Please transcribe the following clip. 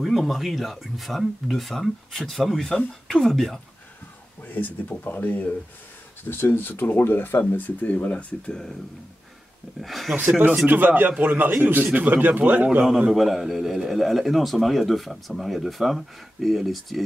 Oui, mon mari, il a une femme, deux femmes, sept femmes, huit femmes, tout va bien. Oui, c'était pour parler, c'était surtout le rôle de la femme, c'était, voilà, c'était... On ne sait pas si tout va bien pour le mari ou si tout va bien pour elle. Non, non, mais voilà, non, son mari a deux femmes, son mari a deux femmes, et elle